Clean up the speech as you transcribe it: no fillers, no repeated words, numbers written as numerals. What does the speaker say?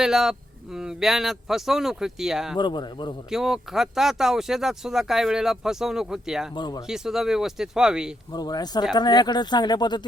वेळेला बियाण्यात फसवणूक होती या. बरोबर आहे, बरोबर आहे. किंवा खतात औषधात सुद्धा काही वेळेला फसवणूक होती. बरोबर आहे. ही सुद्धा व्यवस्थित व्हावी. बरोबर आहे. सरकारने याकडे चांगल्या पद्धतीने.